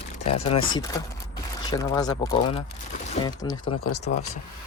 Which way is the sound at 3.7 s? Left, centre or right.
Left.